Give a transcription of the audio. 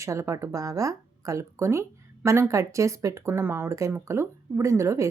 నిమిషాల పాటు బాగా కలుపుకొని మనం కట్ చేసి పెట్టుకున్న మామిడికాయ ముక్కలు ఇప్పుడు ఇందులో.